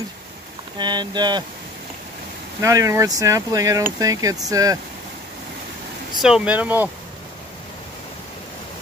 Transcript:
And not even worth sampling, I don't think. It's so minimal.